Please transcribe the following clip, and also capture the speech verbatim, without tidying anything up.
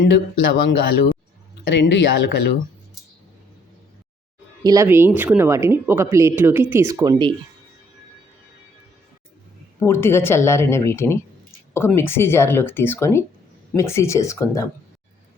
రెండు లవంగాలు, రెండు యాలకులు. ఇలా వేయించుకున్న వాటిని ఒక ప్లేట్లోకి తీసుకోండి. పూర్తిగా చల్లారిన వీటిని ఒక మిక్సీ జార్లోకి తీసుకొని మిక్సీ చేసుకుందాం.